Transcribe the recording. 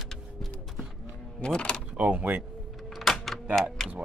What? Oh, wait. That is what.